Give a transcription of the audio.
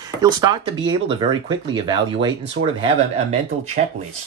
You'll start to be able to very quickly evaluate and sort of have a mental checklist.